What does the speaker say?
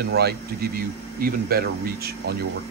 And right to give you even better reach on your